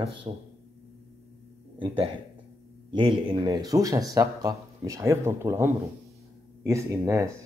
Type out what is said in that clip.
نفسه انتهت. ليه؟ لأن شوشة السقا مش هيفضل طول عمره يسقي الناس.